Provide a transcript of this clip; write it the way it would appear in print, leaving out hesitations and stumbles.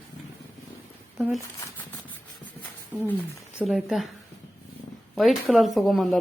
ಆಮೇಲೆ ಚಲೋ ಐತಾ? White colour ತೊಗೊಂಬಂದಾರ.